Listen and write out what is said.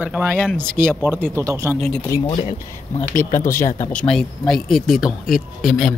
Kabayan, Kia Forte 2023 model. Mga clip lang to siya. Tapos may 8 dito, 8 mm.